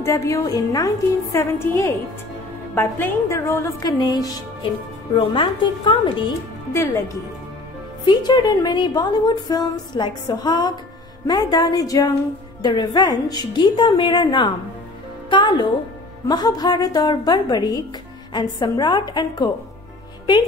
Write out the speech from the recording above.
Debut in 1978 by playing the role of Ganesh in romantic comedy Dillagi. Featured in many Bollywood films like Suhaag, Maidan Jang, The Revenge, Geeta Mera Naam, Kalo, Mahabharat aur Barbarik and Samrat and Co.